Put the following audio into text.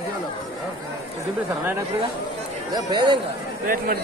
దింపేసారా నాయన ఇప్పుడు?